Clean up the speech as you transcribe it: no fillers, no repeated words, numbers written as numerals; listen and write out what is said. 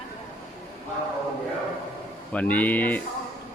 วันนี้